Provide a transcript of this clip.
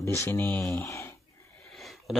Di sini. Udah.